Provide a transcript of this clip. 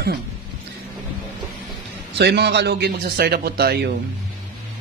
So yung mga kalugin, magsa-start na po tayo.